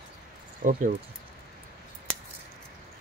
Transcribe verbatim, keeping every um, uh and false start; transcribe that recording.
Okay okay.